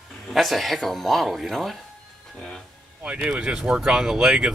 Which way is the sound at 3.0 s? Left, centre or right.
Right.